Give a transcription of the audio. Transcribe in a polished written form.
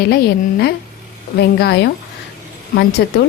எண்ணெய், வெங்காயம், மஞ்சத்தூள்.